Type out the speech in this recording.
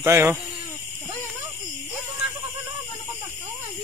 Tayo. Ay, ano? Eh, pumasok ka sa loob. Ano ka ba? Oo nga.